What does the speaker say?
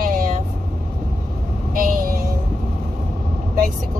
Have, and basically.